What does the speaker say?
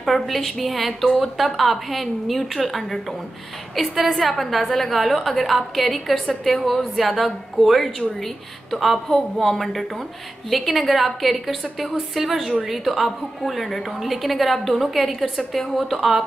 Purplish भी हैं, तो तब आप हैं न्यूट्रल अंडरटोन। इस तरह से आप अंदाज़ा लगा लो, अगर आप कैरी कर सकते हो ज़्यादा गोल्ड ज्वेलरी तो आप हो वार्म अंडरटोन, लेकिन अगर आप कैरी कर सकते हो सिल्वर ज्वेलरी तो आप हो कूल अंडरटोन, लेकिन अगर आप दोनों कैरी कर सकते हो तो आप